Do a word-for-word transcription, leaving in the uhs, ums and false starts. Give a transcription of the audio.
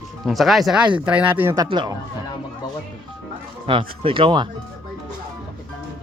Hmm, Sakay, sakay. Try natin yung tatlo. Oh. Kailangan magbawas eh. Ah, ikaw ah.